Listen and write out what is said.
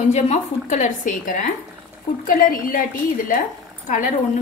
கொஞ்சமாக food colour சேர்க்குறேன். Food colour இல்லாட்டி இதில் கலர் ஒன்றும்.